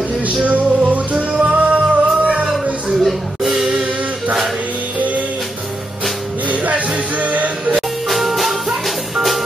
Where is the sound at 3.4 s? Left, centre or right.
Centre.